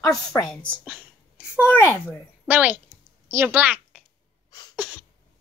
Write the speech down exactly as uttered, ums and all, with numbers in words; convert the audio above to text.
Are friends. Forever. By the way, you're black.